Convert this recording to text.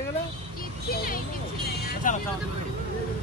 କିଛି ନାହିଁ, କିଛି ନାହିଁ। ଚାଲ ଚାଲ।